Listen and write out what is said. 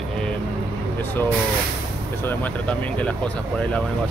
Eso demuestra también que las cosas por ahí las vengo.